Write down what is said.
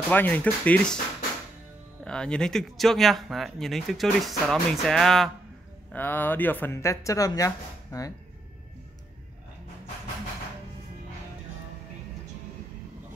Các bác nhìn hình thức tí đi. Nhìn hình thức trước nhá. Đấy, nhìn hình thức trước đi, sau đó mình sẽ đi vào phần test chất âm nhá. Đấy.